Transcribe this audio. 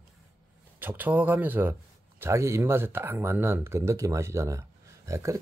촉촉하면서 자기 입맛에 딱 맞는 그 느낌 아시잖아요.